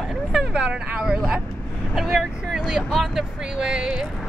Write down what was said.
And we have about an hour left, and we are currently on the freeway.